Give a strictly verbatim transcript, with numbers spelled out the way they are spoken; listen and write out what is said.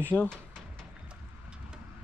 Się.